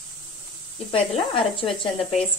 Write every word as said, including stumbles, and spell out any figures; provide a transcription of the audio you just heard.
இப்போ இதில் அரைச்சி வச்ச அந்த பேஸ்ட்.